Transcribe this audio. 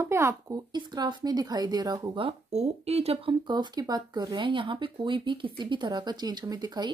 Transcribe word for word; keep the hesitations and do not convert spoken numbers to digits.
यहाँ पे आपको इस ग्राफ में दिखाई दे रहा होगा ओ ए जब हम कर्व की बात कर रहे हैं, यहाँ पे कोई भी किसी भी तरह का चेंज हमें दिखाई।